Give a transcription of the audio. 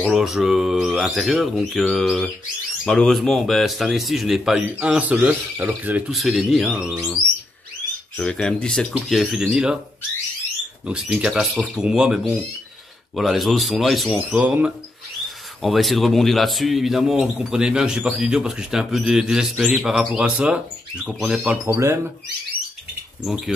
Horloge intérieure. Donc malheureusement, ben, cette année-ci, je n'ai pas eu un seul œuf, alors qu'ils avaient tous fait des nids. Hein. J'avais quand même 17 couples qui avaient fait des nids là. Donc c'est une catastrophe pour moi, mais bon, voilà, les oiseaux sont là, ils sont en forme. On va essayer de rebondir là-dessus. Évidemment, vous comprenez bien que j'ai pas fait de vidéo parce que j'étais un peu désespéré par rapport à ça. Je comprenais pas le problème. Donc